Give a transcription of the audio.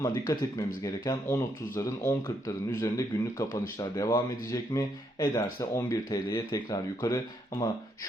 Ama dikkat etmemiz gereken 10.30'ların 10.40'ların üzerinde günlük kapanışlar devam edecek mi? Ederse 11 TL'ye tekrar yukarı ama şu